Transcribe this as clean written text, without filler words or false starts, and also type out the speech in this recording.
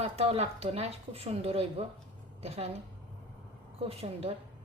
পাতাও লাগতো না, খুব সুন্দর হইব, দেখানি খুব সুন্দর।